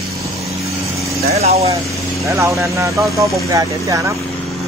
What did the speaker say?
Để lâu nên có bung ra kiểm tra nắp.